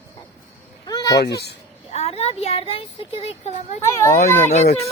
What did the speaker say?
Hayır. Arda abi yerden yüksekte yakalamaya Aynen, evet.